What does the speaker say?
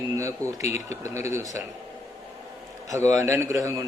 ഇന്ന് പൂർത്തീകരിക്കപ്പെടുന്ന ഒരു ദിവസമാണ്. ഭഗവാന്റെ അനുഗ്രഹം കൊണ്ട്.